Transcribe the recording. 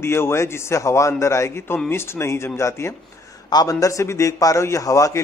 दिए हुए हैं जिससे हवा अंदर आएगी तो मिस्ट नहीं जम जाती है। आप अंदर से भी देख पा रहे हो ये हवा के।